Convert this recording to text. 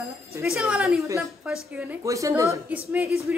Special वाला नहीं, मतलब first Q&A। Question तो इसमें इस वीडियो।